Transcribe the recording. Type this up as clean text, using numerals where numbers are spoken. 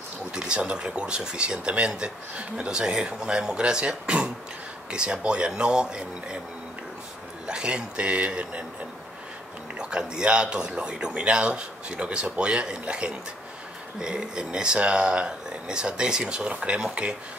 Utilizando el recurso eficientemente. Entonces es una democracia que se apoya no en la gente, en los candidatos, en los iluminados, sino que se apoya en la gente. En esa tesis nosotros creemos que